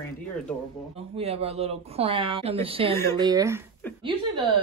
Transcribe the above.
Brandy, you're adorable. We have our little crown and the chandelier. Usually the